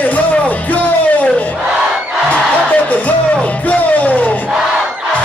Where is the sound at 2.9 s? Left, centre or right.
Left.